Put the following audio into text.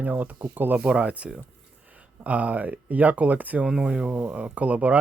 Нього таку колаборацію. А я колекціоную колаборації.